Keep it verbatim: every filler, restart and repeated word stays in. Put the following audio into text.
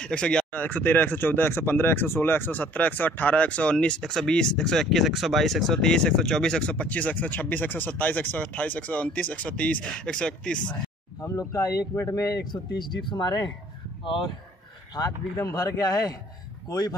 एक सौ ग्यारह, एक सौ तेरह, एक सौ चौदह, एक सौ पंद्रह, एक सौ सोलह, एक सौ सत्रह, एक सौ अट्ठारह, एक सौ उन्नीस, एक सौ बीस, एक सौ इक्कीस, एक सौ बाईस, एक सौ तेईस, एक सौ चौबीस, एक सौ पच्चीस, एक सौ छब्बीस, एक सौ सत्ताईस, एक सौ अट्ठाईस, एक सौ उनतीस, एक सौ तीस, एक सौ इकतीस। हम लोग का एक मिनट में एक सौ तीस डिप्स मारे और हाथ भी एकदम भर गया है। कोई।